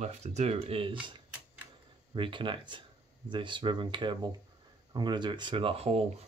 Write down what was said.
Left to do is reconnect this ribbon cable. I'm going to do it through that hole.